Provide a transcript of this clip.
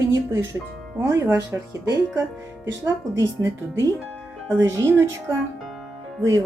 Мені пишуть: ой, ваша орхідейка пішла кудись не туди, але жіночка, ви